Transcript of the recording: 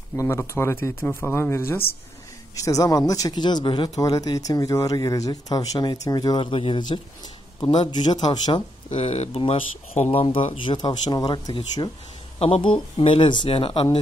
Bunlara tuvalet eğitimi falan vereceğiz. İşte zamanla çekeceğiz böyle. Tuvalet eğitim videoları gelecek. Tavşan eğitim videoları da gelecek. Bunlar cüce tavşan. Bunlar Hollanda cüce tavşan olarak da geçiyor. Ama bu melez, yani anne.